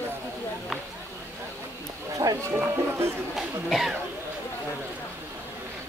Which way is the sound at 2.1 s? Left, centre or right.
Right.